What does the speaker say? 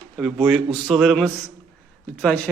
Tabii boya ustalarımız lütfen şey.